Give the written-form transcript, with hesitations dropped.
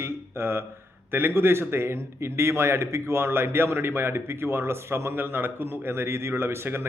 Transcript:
തെലുങ്കുദേശത്തെ ഇന്ത്യയുമായി അടുപ്പിക്കുവാനുള്ള, ഇന്ത്യ മുന്നണിയുമായി അടുപ്പിക്കുവാനുള്ള ശ്രമങ്ങൾ നടക്കുന്നു എന്ന രീതിയിലുള്ള വിശകലനം.